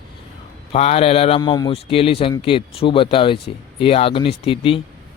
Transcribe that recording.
Fire એલાર્મમાં મુશ્કેલી સંકેત શું બતાવે છે? એ આગની સ્થિતિ.